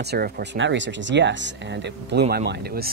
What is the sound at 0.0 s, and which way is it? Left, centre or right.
Speech, right.